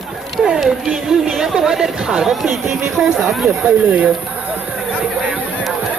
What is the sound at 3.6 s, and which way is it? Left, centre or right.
Speech, right.